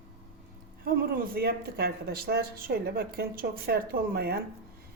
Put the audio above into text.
Hamurumuzu yaptık arkadaşlar. Şöyle bakın, çok sert olmayan,